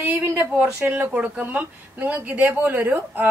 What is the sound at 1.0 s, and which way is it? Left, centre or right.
Speech, centre.